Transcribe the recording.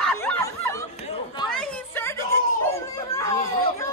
Why he started to get.